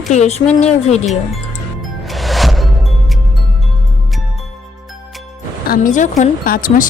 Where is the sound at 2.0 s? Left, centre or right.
Centre.